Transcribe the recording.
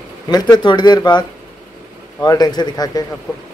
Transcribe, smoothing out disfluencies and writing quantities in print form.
मिलते थोड़ी देर बाद और ढंग से दिखा के आपको।